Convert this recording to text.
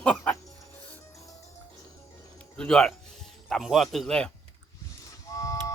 สุดยอด ต่ำข้อตึกเลย